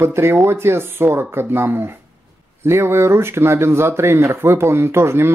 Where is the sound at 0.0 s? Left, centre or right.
Right.